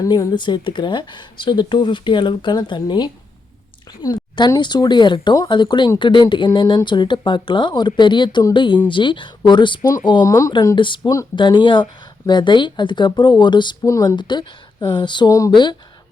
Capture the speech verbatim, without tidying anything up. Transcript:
தண்ணி வந்து சேர்த்துக்கிறேன். ஸோ இது டூ ஃபிஃப்டி அளவுக்கான தண்ணி. தண்ணி சூடு ஏறட்டும். அதுக்குள்ளே இன்க்ரீடியன்ட் என்னென்னு சொல்லிட்டு பார்க்கலாம். ஒரு பெரிய துண்டு இஞ்சி, ஒரு ஸ்பூன் ஓமம், ரெண்டு ஸ்பூன் தனியா விதை, அதுக்கப்புறம் ஒரு ஸ்பூன் வந்துட்டு சோம்பு.